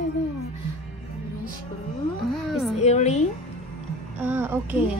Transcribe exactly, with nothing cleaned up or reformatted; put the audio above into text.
이런 식으로. 아. It's earring. Ah, okay.